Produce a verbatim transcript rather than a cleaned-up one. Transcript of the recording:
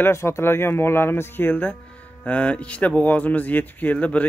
Sotiladigan mollarimiz keldi. Ikkita bo'g'ozimiz yetib keldi. Biri.